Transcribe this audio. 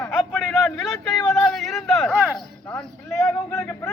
அப்படி நான் விழச் செய்வதாக இருந்தால் நான் பிள்ளையாக உங்களுக்கு.